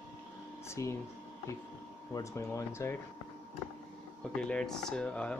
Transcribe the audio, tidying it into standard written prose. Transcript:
See if what's going on inside. Okay, let's. I